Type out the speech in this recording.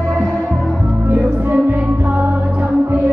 Yêu duyên nên thơ trong tiếng.